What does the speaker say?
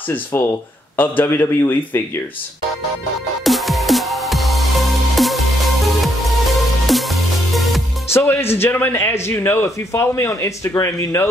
Boxes full of WWE figures. So, ladies and gentlemen, as you know, if you follow me on Instagram, you know